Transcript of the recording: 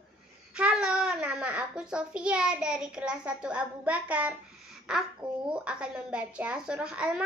Halo, nama aku Sofia dari kelas 1 Abu Bakar. Aku akan membaca surah Al.